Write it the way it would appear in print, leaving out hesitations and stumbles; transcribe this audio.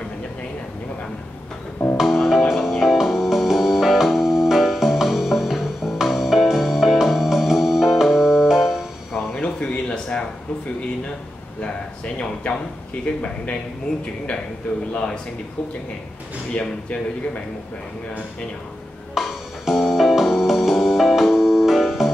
Mình nhấp nháy nè, nhấn hợp âm nè. Đó, nó mới bật nhạc. Còn cái nút fill in là sao? Nút fill in á là sẽ nhồi trống khi các bạn đang muốn chuyển đoạn từ lời sang điệp khúc chẳng hạn. Bây giờ mình chơi thử cho các bạn một đoạn nhỏ nhỏ.